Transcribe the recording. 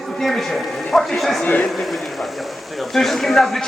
Stukniemy się. Chodźcie wszyscy. Przede wszystkim na zwycięstwo.